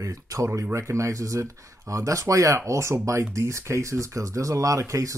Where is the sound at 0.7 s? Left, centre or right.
Right.